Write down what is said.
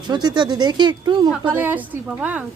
সুচিত্রা দি, দেখি একটু মুখটা। সকালে আসছি বাবা।